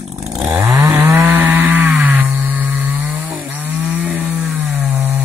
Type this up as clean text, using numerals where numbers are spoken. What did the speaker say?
(no speech)